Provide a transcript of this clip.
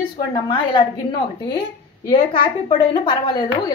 తీసుకోండి అమ్మా ఇలాంటి గిన్నె ఒకటి, ఏ కాఫీ పొడి అయినా పర్వాలేదు.